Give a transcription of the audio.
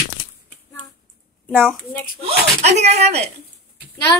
No. No. The next one. I think I have it. No.